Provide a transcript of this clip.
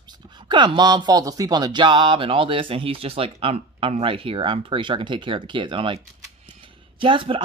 What kind of mom falls asleep on the job and all this? And he's just like, I'm right here. I'm pretty sure I can take care of the kids. And I'm like, yes, but